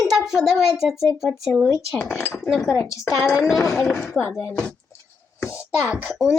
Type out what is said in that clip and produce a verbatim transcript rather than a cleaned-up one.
Так подобається цей поцілуйчик. Ну, коротше, ставимо, відкладуємо. Так, у.